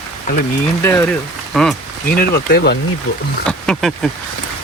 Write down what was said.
അല്ല, മീനിന്റെ ഒരു മീനൊരു പ്രത്യേക ഭംഗി ഇപ്പോ.